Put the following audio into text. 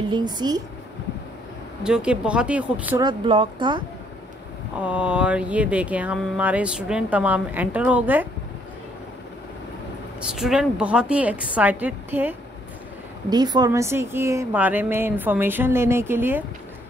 Building सी, जो कि बहुत ही खूबसूरत ब्लॉक था। और ये देखें, हमारे स्टूडेंट तमाम एंटर हो गए। स्टूडेंट बहुत ही एक्साइटेड थे डी फार्मेसी के बारे में इंफॉर्मेशन लेने के लिए।